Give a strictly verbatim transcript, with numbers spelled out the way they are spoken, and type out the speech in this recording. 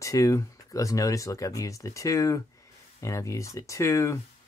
Two, because notice, look, I've used the two, and I've used the two.